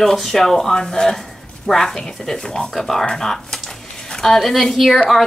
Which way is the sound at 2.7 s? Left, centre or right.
Centre.